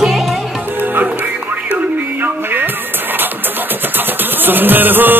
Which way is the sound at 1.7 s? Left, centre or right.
Right.